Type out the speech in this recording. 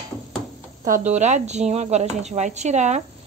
Tá douradinho, agora a gente vai tirar.